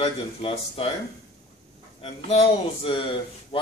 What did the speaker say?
Gradient last time, and now the